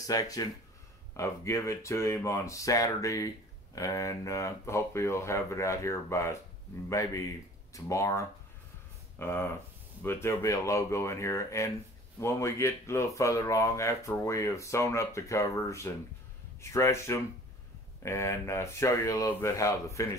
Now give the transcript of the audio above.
Section. I've give it to him on Saturday, and hopefully he'll have it out here by maybe tomorrow. But there'll be a logo in here. And when we get a little further along, after we have sewn up the covers and stretched them, and show you a little bit how the finished